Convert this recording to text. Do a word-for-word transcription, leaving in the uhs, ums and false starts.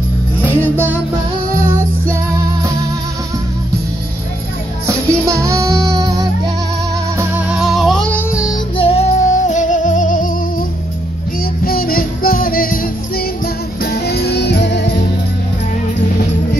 Here by my side to be my guy. I wanna know if anybody's seen my baby.